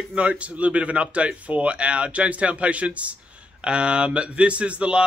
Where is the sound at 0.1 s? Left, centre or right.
Right.